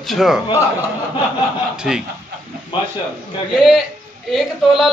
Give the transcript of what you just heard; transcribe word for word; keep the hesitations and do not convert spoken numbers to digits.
अच्छा, ठीक। ये एक तोला।